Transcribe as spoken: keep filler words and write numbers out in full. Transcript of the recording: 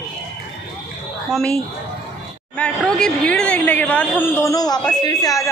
Mummy, metro की भीड़ देखने के बाद हम दोनों वापस फिर से आ।